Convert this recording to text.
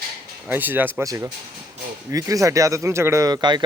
80च्या आसपास आहे का? विक्रीसाठी आता तुमच्याकडं काय काय?